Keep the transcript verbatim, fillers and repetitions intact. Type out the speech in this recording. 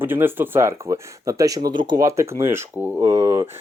Будівництво церкви, на те, щоб надрукувати книжку.